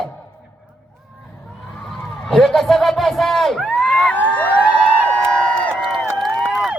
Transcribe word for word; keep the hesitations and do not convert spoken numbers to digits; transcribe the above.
हे कसं का बसाल?